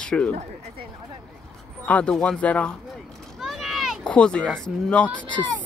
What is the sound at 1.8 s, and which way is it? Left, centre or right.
Speech, centre.